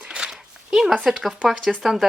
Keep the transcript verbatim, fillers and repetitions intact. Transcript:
I maseczka w płachcie standardowa.